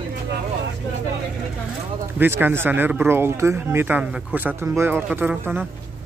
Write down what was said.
Bez konditsioner 1.6 metanni ko'rsatdim boya orqa tarafdan ham.